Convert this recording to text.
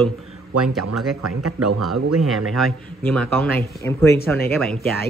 Quan trọng là cái khoảng cách độ hở của cái hàm này thôi. Nhưng mà con này em khuyên sau này các bạn chạy.